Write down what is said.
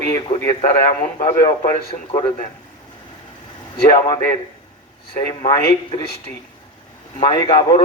করিয়ে করিয়ে তারা এমনভাবে অপারেশন করে দেন যে আমাদের সেই মায়িক দৃষ্টি, মায়িক আবরণ।